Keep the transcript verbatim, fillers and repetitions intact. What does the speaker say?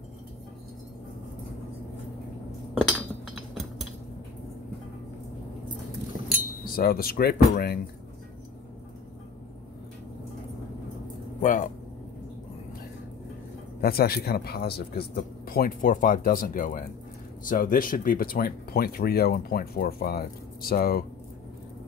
So the scraper ring, well, that's actually kind of positive because the point four five doesn't go in. So this should be between point three oh and point four five. So